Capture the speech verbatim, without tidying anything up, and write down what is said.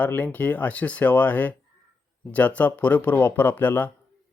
Link ही अशी सेवा आहे ज्याचा पुरेपूर वापर आपल्याला.